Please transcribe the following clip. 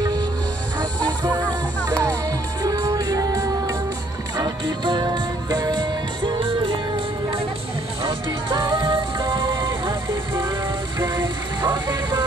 Happy birthday to you. Happy birthday to you. Happy birthday, happy birthday, happy birthday.